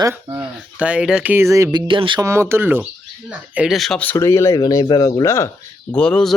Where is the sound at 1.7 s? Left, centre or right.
Right.